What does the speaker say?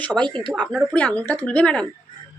সবাই কিন্তু আপনার উপরে আঙুলটা তুলবে ম্যাডাম।